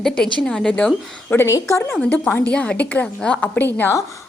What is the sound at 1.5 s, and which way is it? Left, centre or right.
Speech, left.